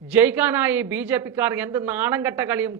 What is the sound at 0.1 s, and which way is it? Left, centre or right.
A man's voice, centre.